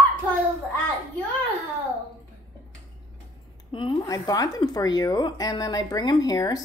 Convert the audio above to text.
Puddles at your home. I bought them for you, and then I bring them here.